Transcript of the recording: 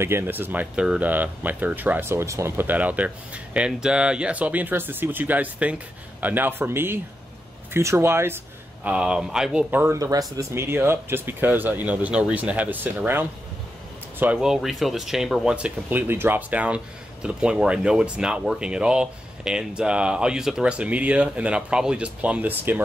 Again, this is my third try, so I just want to put that out there. And yeah, so I'll be interested to see what you guys think. Now for me, future-wise, I will burn the rest of this media up just because, you know, there's no reason to have it sitting around. So I will refill this chamber once it completely drops down to the point where I know it's not working at all. And I'll use up the rest of the media, and then I'll probably just plumb this skimmer.